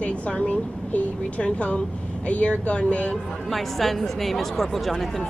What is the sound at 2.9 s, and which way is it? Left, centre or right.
Speech, left.